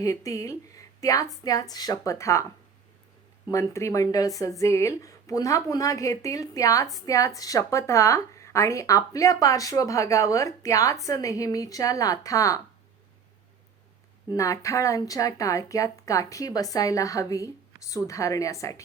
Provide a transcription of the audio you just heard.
घेतील त्याच त्याच शपथा. मंत्रिमंडळ सजेल, पुन्हा पुन्हा घेतील त्याच त्याच शपथा आणि आपल्या पार्श्वभागावर त्याच नेहमीच्या लाथा. नाठाळांच्या टाळक्यात काठी बसायला हवी सुधारण्यासाठी.